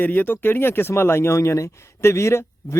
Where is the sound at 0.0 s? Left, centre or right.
Left.